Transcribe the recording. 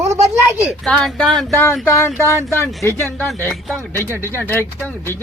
ઢોલ બદલાય કે? તાન તાન તાન તાન તાન તાન ઢીજન તાન ઢેક તાન ઢીજન ઢીજન ઢેક તાન ઢીજન.